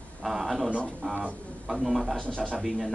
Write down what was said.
Ano no, pagmamataas na sasabihin niya.